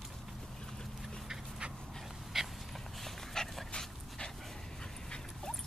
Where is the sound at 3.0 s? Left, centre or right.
Centre.